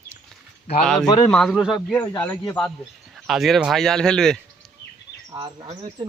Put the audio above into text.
ঘা দেওয়ার পরে মাছগুলো সব গিয়ে ওই জালে গিয়ে বাঁধবে। আজকের ভাই জাল ফেলবে। আর আমি হচ্ছে।